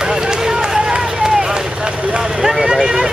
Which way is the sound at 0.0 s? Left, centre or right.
Right.